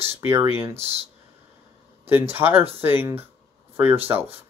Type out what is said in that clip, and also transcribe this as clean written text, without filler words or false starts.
Experience the entire thing for yourself.